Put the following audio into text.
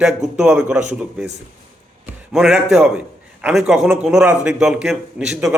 গুপ্তভাবে করার সুযোগ পেয়েছে। মনে রাখতে হবে, আমি কখনো কোনো রাজনৈতিক দলকে নিষিদ্ধ করার